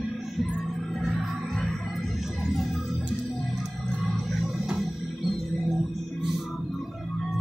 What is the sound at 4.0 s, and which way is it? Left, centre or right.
Music, centre.